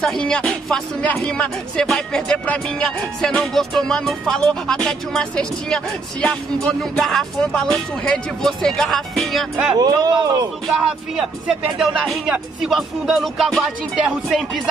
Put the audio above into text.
Rinha, faço minha rima, cê vai perder pra minha. Cê não gostou, mano, falou até de uma cestinha. Se afundou num garrafão, balanço rede, você garrafinha. É, não balanço garrafinha, cê perdeu na rinha. Sigo afundando o cavalo, enterro sem pisar.